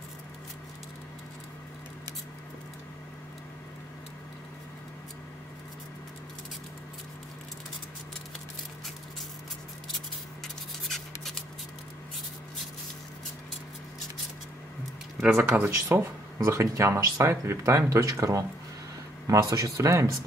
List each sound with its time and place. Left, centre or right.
10.4 s a sound: centre
15.2 s speech: right
16.4 s speech: right